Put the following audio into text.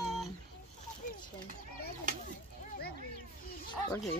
Có gì?